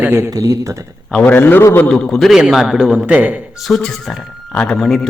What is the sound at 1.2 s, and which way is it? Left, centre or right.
Speech, left.